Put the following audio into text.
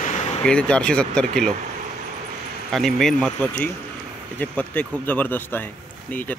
हे 470 kilo. आणि main महत्त्वाची, याचे पत्ते खूप जबरदस्त आहे आणि याच्यात.